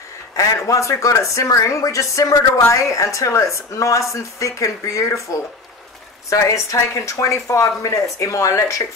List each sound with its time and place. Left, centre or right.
0.4 s speech: left
6.3 s speech: left